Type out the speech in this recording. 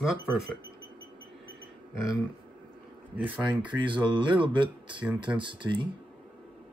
Not perfect. And if I increase a little bit the intensity,